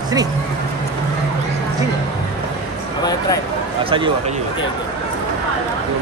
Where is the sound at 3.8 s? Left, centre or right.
Centre.